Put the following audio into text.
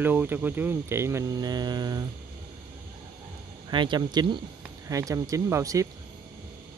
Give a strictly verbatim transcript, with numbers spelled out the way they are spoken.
Lưu cho cô chú anh chị mình hai trăm chín mươi, hai trăm chín mươi bao ship.